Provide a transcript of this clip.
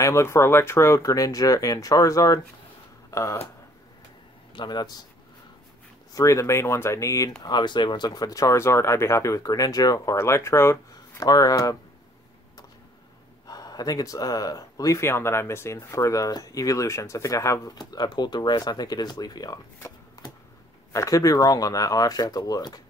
I am looking for Electrode, Greninja, and Charizard. I mean, that's three of the main ones I need. Obviously, everyone's looking for the Charizard. I'd be happy with Greninja or Electrode. Or, I think it's Leafeon that I'm missing for the Eeveelutions. I think I pulled the rest. I think it is Leafeon. I could be wrong on that. I'll actually have to look.